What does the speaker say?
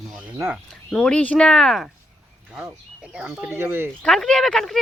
নড়ে না। নড়িস না। দাঁড়াও, কান কেটে যাবে। কান কেটে যাবে, কান কেটে।